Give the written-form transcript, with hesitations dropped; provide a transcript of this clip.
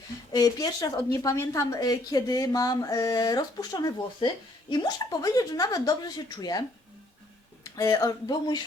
Pierwszy raz od nie pamiętam kiedy mam rozpuszczone włosy i muszę powiedzieć, że nawet dobrze się czuję. Był mój